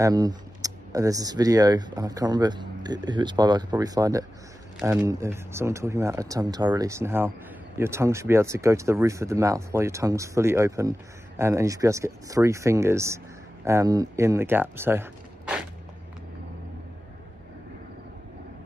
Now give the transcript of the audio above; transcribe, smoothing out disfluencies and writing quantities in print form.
There's this video, I can't remember who it's by, but I could probably find it, of someone talking about a tongue tie release and how your tongue should be able to go to the roof of the mouth while your tongue's fully open, and you should be able to get three fingers in the gap. So.